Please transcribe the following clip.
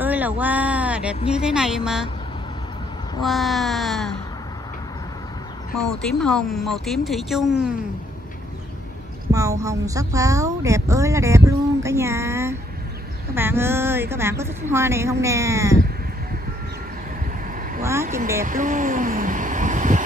Ơi là hoa đẹp như thế này mà. Wow. Màu tím hồng, màu tím thủy chung, màu hồng sắc pháo, đẹp ơi là đẹp luôn cả nhà. Các bạn ơi, các bạn có thích hoa này không nè? Quá chừng đẹp luôn.